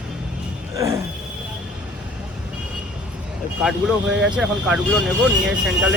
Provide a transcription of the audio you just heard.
কার্ডগুলো হয়ে গেছে, এখন কার্ডগুলো নেব, নিয়ে সেন্ট্রালে।